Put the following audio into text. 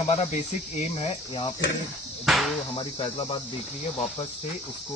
हमारा basic M है यहाँ पे जो हमारी फैसलाबाद बेकरी है वापस से उसको।